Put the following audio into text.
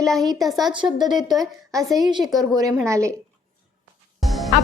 तसाच शब्द देतोय, असेही शेखर गोरे म्हणाले.